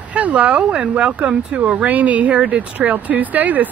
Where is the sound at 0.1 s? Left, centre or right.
Right.